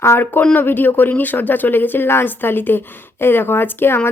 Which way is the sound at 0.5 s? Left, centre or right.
Left.